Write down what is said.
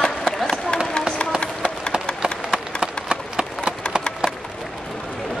よろしくお願いします。